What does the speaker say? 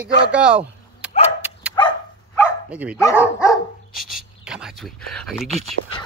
Girl, go. Making me dizzy. Come on, sweetie. I'm gonna get you.